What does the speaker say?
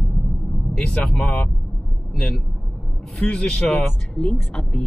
Ich sag mal, ein physischer Jetzt links abbiegen.